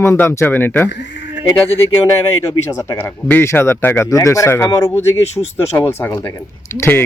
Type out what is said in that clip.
কেমন দাম চাবেন এটা? এটা যদি কেউ নেয় ভাই, এটা 20,000 টাকা রাখবো। 20,000 টাকা দুধের ছাগল। একবারে খামার উপযোগী সুস্থ সবল ছাগল দেখেন। ঠিক।